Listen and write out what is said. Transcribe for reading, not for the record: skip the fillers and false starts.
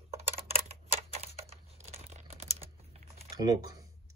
Look.